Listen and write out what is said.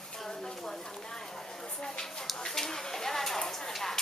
ตำรวจทำได้